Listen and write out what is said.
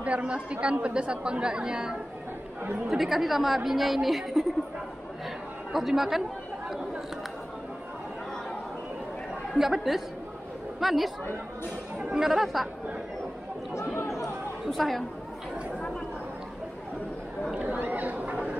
Biar memastikan pedas atau enggaknya. Jadi dikasih sama abinya ini. Pas dimakan nggak pedes, manis, nggak ada rasa. Susah ya.